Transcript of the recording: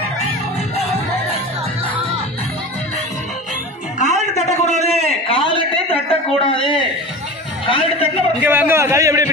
கால் தட்டக்கூடாது, காலிட்டு தட்டக்கூடாது. காலிட்டு தட்டினா இங்க வாங்க, கை எப்படி.